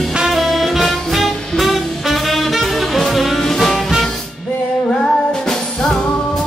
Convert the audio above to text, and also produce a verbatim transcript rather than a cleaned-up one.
They're writing a song.